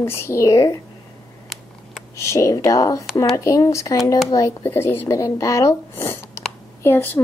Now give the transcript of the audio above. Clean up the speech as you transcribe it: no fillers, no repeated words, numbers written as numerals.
Here, shaved off markings, kind of like because he's been in battle. We have some